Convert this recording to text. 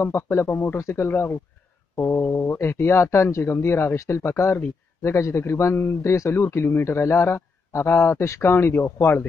هم په خپله په موټر سایکل راغو، خو احتیاطاً چې کوم دی راغشتل پکار دي، ځکه چې تقریبا 3-4 کیلومتره لاره هغه تش کاڼي دي او خوړ دی.